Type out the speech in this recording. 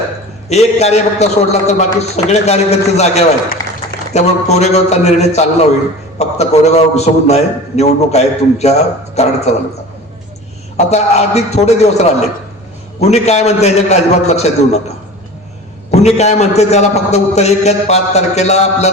एक कार्यकर्ता सोडला तर बाकी सगळे कार्यकर्ते जाग्यावर आहेत. त्यामुळे कोरेगावचा निर्णय चांगला होईल. फक्त कोरेगाव विसरून नाही, निवडणूक आहे तुमच्या कराड तालुका. आता अगदी थोडे दिवस राहिले. कुणी काय म्हणते याच्याकडे अजिबात लक्षात देऊ नका. कुणी काय म्हणते त्याला फक्त उत्तर एकच, 5 तारखेला आपल्या.